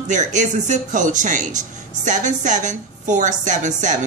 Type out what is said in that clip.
There is a zip code change, 77477.